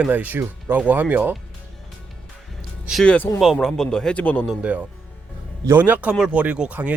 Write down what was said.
나이 슈라고 하며 슈의 속마음을 한 번 더 헤집어 놓는데요. 연약함을 버리고 강해.